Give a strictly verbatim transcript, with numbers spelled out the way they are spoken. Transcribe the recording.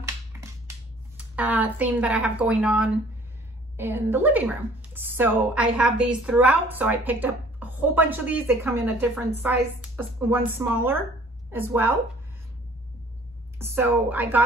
uh, theme that I have going on in the living room. So I have these throughout. So I picked up a whole bunch of these. They come in a different size, one smaller as well. So I got